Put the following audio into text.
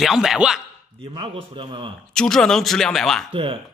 200万，立马给我出200万。就这能值200万？对。